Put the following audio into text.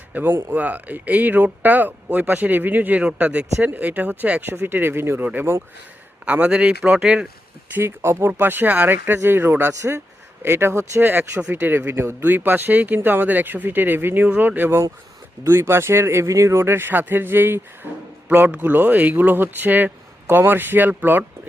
এবং এই রোডটা ওই পাশে রেভিনিউ যে রোডটা দেখছেন, এটা হচ্ছে 100 ফিটের রেভিনিউ রোড। এবং আমাদের এই প্লটের ঠিক অপর পাশে আরেকটা যেই রোড আছে, এটা হচ্ছে 100 ফিটের রেভিনিউ। দুই পাশেই কিন্তু আমাদের 100 ফিটের রেভিনিউ রোড এবং দুই পাশের রেভিনিউ রোডের সাথের যেই প্লটগুলো, এইগুলো হচ্ছে কমার্শিয়াল প্লট।